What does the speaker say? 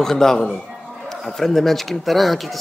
נאכן דאווענען. א פרעמדער מענטש קומט אריין קוקט עס.